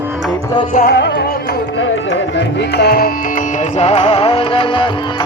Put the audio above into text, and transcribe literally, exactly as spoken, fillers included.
नित जागृत जनहिता गजानन.